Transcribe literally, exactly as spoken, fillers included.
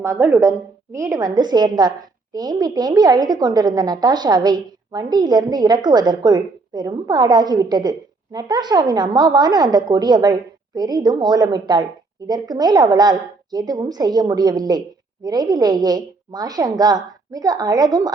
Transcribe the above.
மகளுடன் வீடு வந்து சேர்ந்தார். தேம்பி தேம்பி அழுது கொண்டிருந்த நட்டாஷாவை வண்டியிலிருந்து இறக்குவதற்குள் பெரும் பாடாகிவிட்டது. நட்டாஷாவின் அம்மாவான அந்த கொடியவள் பெரிதும் ஓலமிட்டாள். இதற்கு மேல் அவளால் எதுவும் செய்ய முடியவில்லை. விரைவிலேயே மாஷங்கா மிக அழகும்.